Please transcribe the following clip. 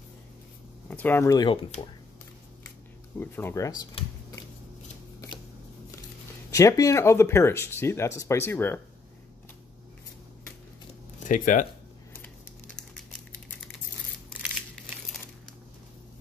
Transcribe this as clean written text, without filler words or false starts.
That's what I'm really hoping for. Ooh, Infernal Grasp. Champion of the Perished. See, that's a spicy rare. Take that.